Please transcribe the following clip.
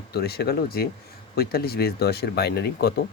উত্তর এসে গেল যে 45 বেস 10-এর বাইনারি কত?